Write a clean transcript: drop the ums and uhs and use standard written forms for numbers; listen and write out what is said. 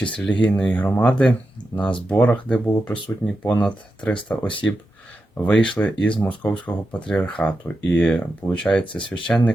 Релігійної громади на зборах, де було присутні понад 300 осіб, вийшли із Московського патріархату. І, виходить, священник.